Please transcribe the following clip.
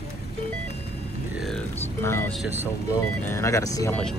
Yeah, this miles just so low, man. I got to see how much